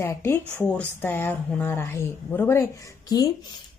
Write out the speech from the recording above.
Static force तयार होणार आहे, बरोबर आहे की?